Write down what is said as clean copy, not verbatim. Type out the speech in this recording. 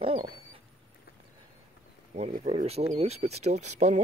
Oh, one of the rotors a little loose, but still spun